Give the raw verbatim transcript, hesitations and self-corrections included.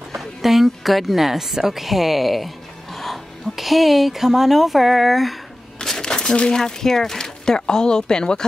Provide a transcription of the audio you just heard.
Thank goodness. Okay. Okay, come on over. What do we have here? They're all open. What color?